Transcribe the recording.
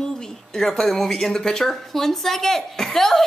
Movie. You're going to play the movie in the picture? 1 second. No.